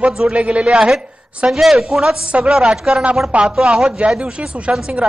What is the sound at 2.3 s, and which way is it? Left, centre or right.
Chopping, centre.